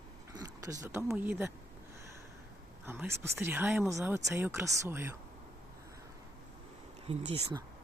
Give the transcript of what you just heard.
Хтось додому їде, а ми спостерігаємо за оцею красою. Він дійсно.